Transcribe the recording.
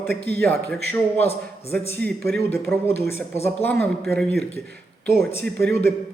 Такі як, якщо у вас за ці періоди проводилися позапланові перевірки, то ці періоди.